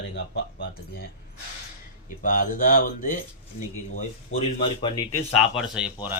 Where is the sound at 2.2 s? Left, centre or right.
Left.